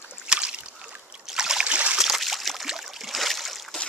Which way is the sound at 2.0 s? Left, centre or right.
Centre.